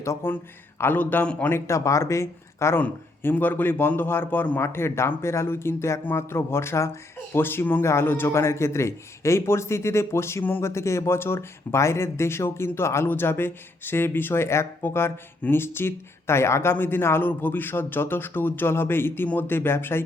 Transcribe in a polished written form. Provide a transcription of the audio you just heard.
তখন আলুর দাম অনেকটা বাড়বে, কারণ হিমঘরগুলি বন্ধ হওয়ার পর মাঠে ডাম্পের আলুই কিন্তু একমাত্র ভরসা পশ্চিমবঙ্গে আলু যোগানের ক্ষেত্রে। এই পরিস্থিতিতে পশ্চিমবঙ্গ থেকে এবছর বাইরের দেশেও কিন্তু আলু যাবে সে বিষয়ে এক প্রকার নিশ্চিত। তাই আগামী দিনে আলুর ভবিষ্যৎ যথেষ্ট উজ্জ্বল হবে। ইতিমধ্যে ব্যবসায়িক।